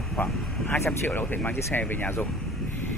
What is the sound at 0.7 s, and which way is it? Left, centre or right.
Speech, left.